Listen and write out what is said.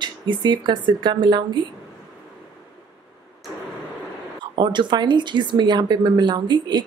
ये सेब का सिरका मिलाऊंगी। और जो फाइनल चीज़ मैं यहाँ पे मैं मिलाऊंगी 1